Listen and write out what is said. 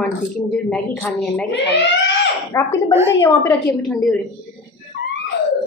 थी कि मुझे मैगी खानी है, मैगी खानी है। आपके लिए बन गई है, वहाँ पे रखी है, अभी ठंडी हो रही है।